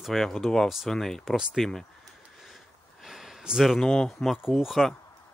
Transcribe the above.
Я годував свиней простими. Зерно, макуха.